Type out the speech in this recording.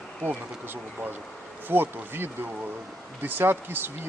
Повна доказова база. Фото, відео, десятки свідків.